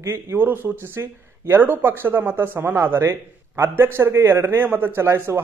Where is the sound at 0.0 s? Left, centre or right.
Right.